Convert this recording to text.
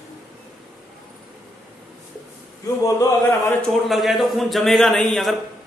क्यों बोल दो, अगर हमारे चोट लग जाए तो खून जमेगा नहीं, अगर।